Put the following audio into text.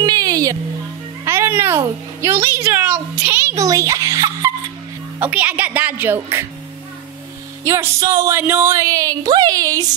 Me? I don't know. Your leaves are all tangly. Okay, I got that joke. You're so annoying. Please.